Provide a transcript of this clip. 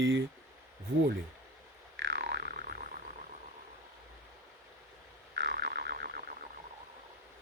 Волі.